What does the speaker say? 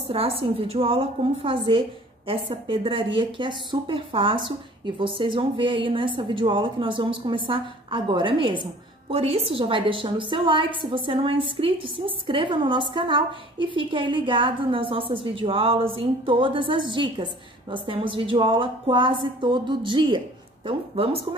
Mostrar em videoaula como fazer essa pedraria que é super fácil e vocês vão ver aí nessa videoaula que nós vamos começar agora mesmo. Por isso, já vai deixando o seu like, se você não é inscrito, se inscreva no nosso canal e fique aí ligado nas nossas videoaulas e em todas as dicas. Nós temos videoaula quase todo dia. Então, vamos começar.